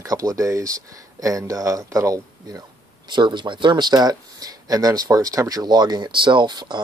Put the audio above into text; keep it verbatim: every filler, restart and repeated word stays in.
A couple of days, and uh, that'll, you know, serve as my thermostat. And then as far as temperature logging itself,